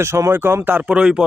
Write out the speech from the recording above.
সময় কম, তারপরে ওই।